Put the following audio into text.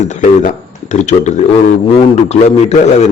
தொலைவு தான் திருச்சோற்று. ஒரு 3 கிலோமீட்டர் அல்லது